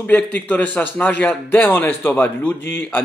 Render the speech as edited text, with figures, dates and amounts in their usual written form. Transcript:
Subjekty, ktoré sa snažia dehonestovať ľudí a